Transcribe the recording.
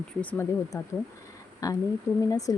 25मध्ये होता तो. आणि तो मी ना.